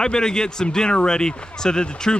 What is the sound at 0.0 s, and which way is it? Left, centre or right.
Speech, centre.